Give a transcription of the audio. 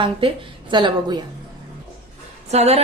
सांगते, चला बघूया. साधारण.